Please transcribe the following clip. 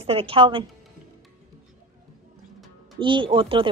Este de Calvin. Y otro de